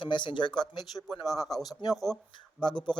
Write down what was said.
Sa Messenger ko at make sure po na makakausap nyo ako bago po.